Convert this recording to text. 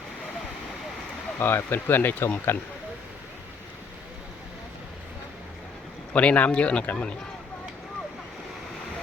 ก็ให้เพื่อนๆได้ชมกัน วันนี้น้ำเยอะนะครับวันนี้